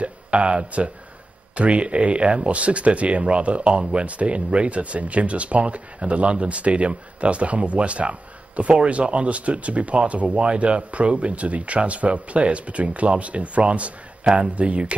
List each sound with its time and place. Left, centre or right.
0.0 s speech: right